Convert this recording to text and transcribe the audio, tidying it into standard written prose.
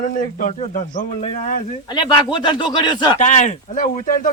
એક ટોટિયો ધંધો લઈને આયા છે. અલે ભાગવો ધંધો કર્યો છે. તાણ. એટલે ઉતાર તો.